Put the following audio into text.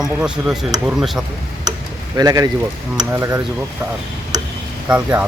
সম্পর্ক ছিল সেই বরুণের সাথে। ওই এলাকারই যুবক? এলাকার যুবক। আর কালকে।